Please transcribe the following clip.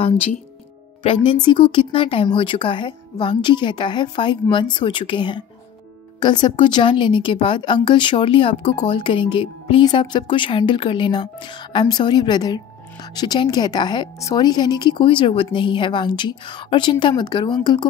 वांग जी, pregnancy को कितना time हो चुका है? वांग जी कहता है 5 मंथ्स हो चुके हैं। कल सब कुछ जान लेने के बाद अंकल श्योरली आपको कॉल करेंगे, प्लीज़ आप सब कुछ हैंडल कर लेना। I am sorry brother. शिचैन कहता है सॉरी कहने की कोई ज़रूरत नहीं है वांग जी, और चिंता मत करो, अंकल को।